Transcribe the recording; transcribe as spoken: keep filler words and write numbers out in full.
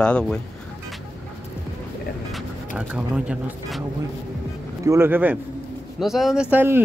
Güey. Ah, cabrón, ya no está, güey. ¿Qué hubo, jefe? No sé dónde está el...